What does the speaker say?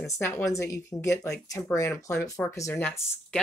It's not ones that you can get like temporary unemployment for because they're not scheduled.